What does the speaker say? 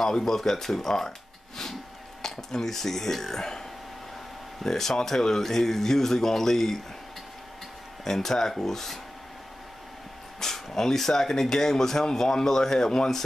Oh, we both got 2. All right. Let me see here. Yeah, Sean Taylor, he's usually going to lead in tackles. Only sack in the game was him. Von Miller had 1.